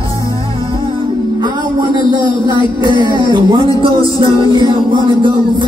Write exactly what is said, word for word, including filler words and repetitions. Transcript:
I wanna love like that. Don't wanna go slow, yeah, I wanna go.